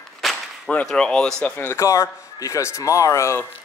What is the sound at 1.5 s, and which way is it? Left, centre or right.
Speech, left.